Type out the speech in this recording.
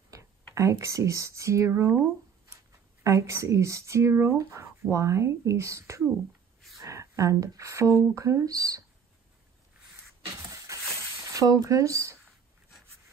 X is 0, X is 0, Y is 2. And focus, focus.